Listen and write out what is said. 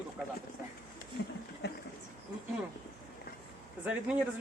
Буду казати все. За відмінні результати.